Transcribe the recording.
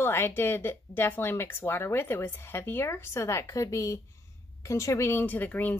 I did definitely mix water with. It was heavier, so that could be contributing to the green